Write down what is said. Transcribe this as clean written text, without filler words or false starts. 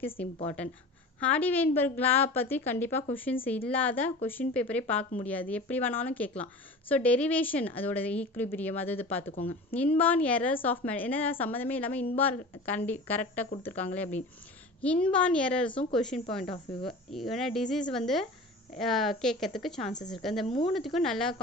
Is important. Hardy Weinberg law பற்றி கண்டிப்பாக questions இல்லாத கொஷின் பேப்பரே பார்க்க முடியாது, எப்படி வேணாலும் கேட்கலாம். ஸோ டெரிவேஷன், அதோட ஈக்லிபிரியம், அது இது பார்த்துக்கோங்க. Inborn errors of என்ன சம்மந்தமே இல்லாமல் இன்பார்ன் கரெக்டாக கொடுத்துருக்காங்களே அப்படின்னு. Inborn எரர்ஸும் question point of view, ஏன்னா டிசீஸ் வந்து கேட்கறதுக்கு சான்சஸ் இருக்குது. அந்த மூணுத்துக்கும் நல்லா.